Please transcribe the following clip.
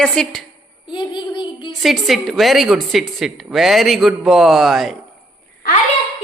Sit. Sit, sit, very good, sit, sit, very good boy. Arya.